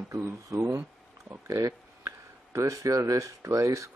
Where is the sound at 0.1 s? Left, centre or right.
Right.